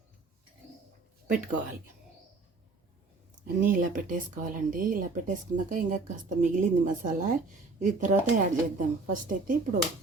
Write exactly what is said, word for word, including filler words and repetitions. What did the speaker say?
పెట్టుకోవాలి. అన్నీ ఇలా పెట్టేసుకోవాలండి. ఇలా పెట్టేసుకున్నాక ఇంకా కాస్త మిగిలింది మసాలా, ఇది తర్వాత యాడ్ చేద్దాం. ఫస్ట్ అయితే ఇప్పుడు.